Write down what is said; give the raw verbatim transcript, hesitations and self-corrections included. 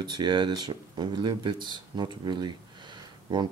Yeah, there's a little bit, not really one.